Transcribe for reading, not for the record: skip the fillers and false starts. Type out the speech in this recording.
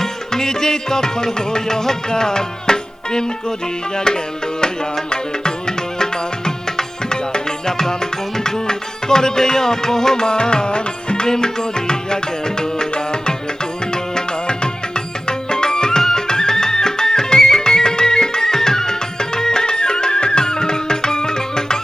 নিজেই তখন হই অজ্ঞান। প্রেম করিয়া গেল আমার কুলমান, জানি না প্রাণ বন্ধু করবে অপমান। প্রেম করিয়া গেল আমার কুলমান।